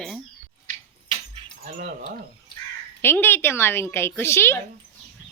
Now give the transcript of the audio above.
ಹೆಂಗೈತೆ ಮಾವಿನಕಾಯಿ ಖುಷಿ?